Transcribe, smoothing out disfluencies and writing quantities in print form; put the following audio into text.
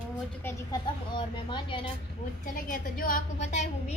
हो चुका है जी ख़त्म और मेहमान जो है ना वो चले गए। तो जो आपको पता है वो।